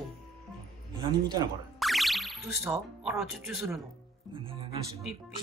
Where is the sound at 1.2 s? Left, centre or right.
Centre.